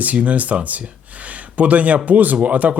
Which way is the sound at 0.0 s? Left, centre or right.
Right.